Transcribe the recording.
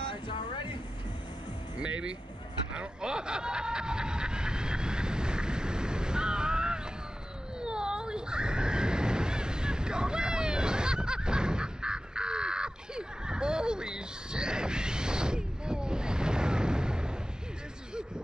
All right, y'all ready? Maybe. I don't. Oh. Holy shit! Holy cow. This is.